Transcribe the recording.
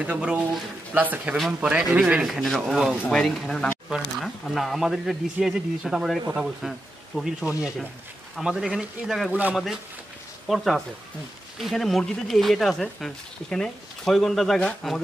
To bro plaster khebai man pore repairing khaina o wiring khaina nang pore na? না, আমাদের এটা DC আছে, ডিসির সাথে আমরা ডাইরেক্ট কথা বলছি, তফসিল সহ নিয়ে আসি। আমাদের এখানে এই জায়গাগুলো আমাদের পর্চা আছে। এখানে মসজিদের যে এরিয়াটা আছে, এখানে 6 ঘন্টা জায়গা আমাদের।